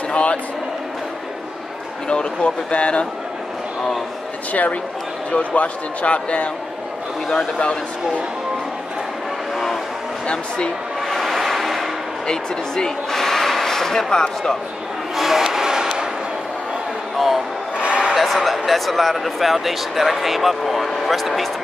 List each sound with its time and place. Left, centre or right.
0.1 s a sound: left
2.0 s speech: left
4.5 s speech: left
10.2 s speech: left
11.1 s vehicle: centre
12.3 s speech: centre
15.1 s a sound: centre
17.7 s a sound: right
18.1 s speech: centre